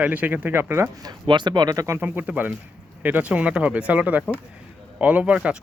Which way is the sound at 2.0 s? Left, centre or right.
Right.